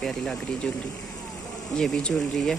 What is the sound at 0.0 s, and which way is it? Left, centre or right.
Speech, centre.